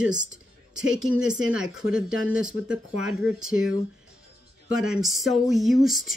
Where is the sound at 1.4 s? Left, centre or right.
Right.